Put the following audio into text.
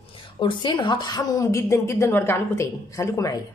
قرصين هطحنهم جدا جدا وارجع لكم تاني، خليكم معايا.